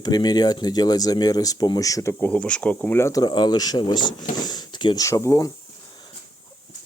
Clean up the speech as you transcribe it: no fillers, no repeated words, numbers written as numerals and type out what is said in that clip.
Приміряти, не делать заміри з допомогою такого важкого акумулятора, а лише ось такий от шаблон.